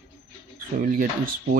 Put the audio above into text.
So we'll get its